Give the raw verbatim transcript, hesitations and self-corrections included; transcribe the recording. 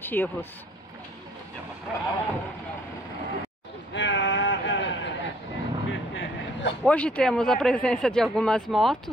Hoje temos a presença de algumas motos.